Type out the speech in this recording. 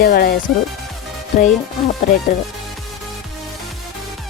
ಹುದ್ದೆಗಳ ಹೆಸರು train operator.